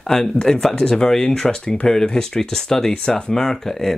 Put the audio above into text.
And in fact, it's a very interesting period of history to study South America in.